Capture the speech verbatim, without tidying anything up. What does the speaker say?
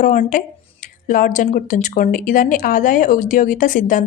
అంటే లాడ్జ్ అని గుర్తుంచుకోండి. ఇదన్నీ ఆదాయ ఉద్యోగిత సిద్ధాంతం.